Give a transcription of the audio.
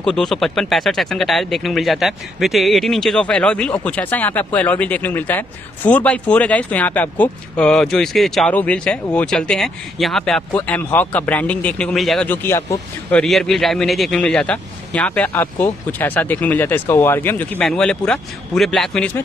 को 255 65 सेक्शन का टायर देखने को मिल जाता है with 18 inches of alloy wheel और कुछ ऐसा यहाँ पे आपको एलॉय व्हील देखने को मिलता है। 4x4 है गाइस, तो यहाँ पे आपको जो इसके चारों व्हील्स हैं वो चलते हैं। यहाँ पे आपको एमहॉक का ब्रांडिंग देखने को मिल जाएगा जो कि आपको rear wheel drive में नहीं देखने को मिल जाता। यहाँ पे आपको कुछ ऐसा देखने को मिल जाता है इसका ORVM जो कि मैनुअल है पूरा, पूरे ब्लैक फिनिश में।